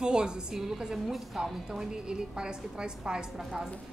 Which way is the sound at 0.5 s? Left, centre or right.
Centre.